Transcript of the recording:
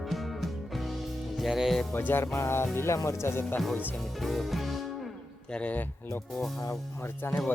જ્યારે બજારમાં લીલા મરચાં જતા હોય છે મિત્રો, ત્યારે લોકો આ મરચાંને.